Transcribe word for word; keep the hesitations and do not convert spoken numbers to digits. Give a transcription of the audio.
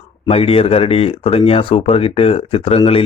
My dear കരടി തുടങ്ങിയ super hit ചിത്രങ്ങളിൽ.